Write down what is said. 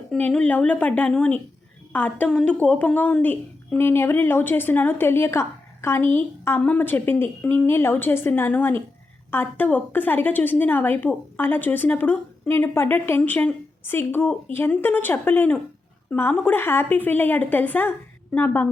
నేను లవ్లో పడ్డాను అని. ఆ అత్త ముందు కోపంగా ఉంది, నేను ఎవరిని లవ్ చేస్తున్నానో తెలియక. కానీ ఆ అమ్మమ్మ చెప్పింది నిన్నే లవ్ చేస్తున్నాను అని. అత్త ఒక్కసారిగా చూసింది నా వైపు. అలా చూసినప్పుడు నేను పడ్డ టెన్షన్, సిగ్గు ఎంతనో చెప్పలేను. మామ కూడా హ్యాపీ ఫీల్ అయ్యాడు తెలుసా. నా.